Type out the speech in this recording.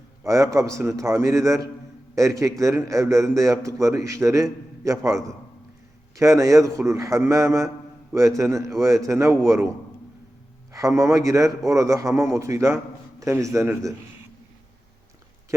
Ayakkabısını tamir eder, erkeklerin evlerinde yaptıkları işleri yapardı. Kâne yedhulul hammâme ve yetenevveru. Hamama girer, orada hamam otuyla temizlenirdi.